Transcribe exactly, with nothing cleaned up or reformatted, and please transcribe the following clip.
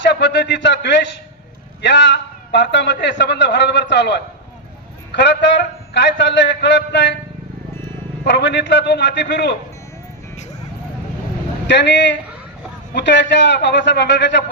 अशा पद्धतीचा द्वेष या भारतामध्ये, संबंध भारतभर चालू आहे. खरं तर काय चाललंय हे कळत नाही. परभणीतला तो माती फिरू, त्यांनी पुतळ्याच्या, बाबासाहेब आंबेडकरच्या.